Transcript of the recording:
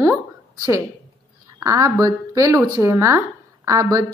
છે. આ પેલું છે એમાં આ.